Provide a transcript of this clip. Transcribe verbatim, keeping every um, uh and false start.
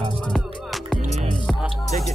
Mm. Cheki.